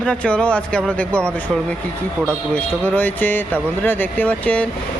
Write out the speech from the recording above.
বন্ধুরা চলো আজকে আমরা দেখবো আমাদের শোরুমে কী কী প্রোডাক্টগুলো স্টকে রয়েছে। তা বন্ধুরা দেখতে পাচ্ছেন।